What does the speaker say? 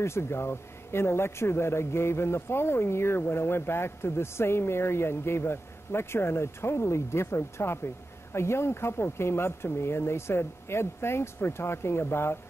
Years ago in a lecture that I gave, and the following year when I went back to the same area and gave a lecture on a totally different topic, a young couple came up to me and they said, "Ed, thanks for talking about